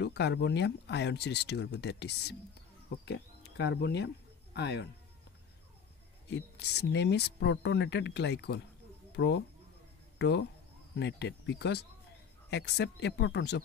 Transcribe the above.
Carbonium ion সৃষ্টি কৰিব, that is, okay, carbonium ion. Its name is protonated glycol, protonated because accept a proton. So.